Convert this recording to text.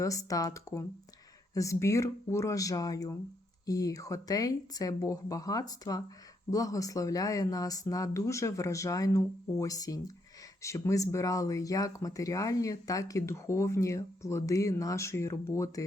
Достатку, збір урожаю. І Хотей, це Бог багатства, благословляє нас на дуже врожайну осінь, щоб ми збирали як матеріальні, так і духовні плоди нашої роботи.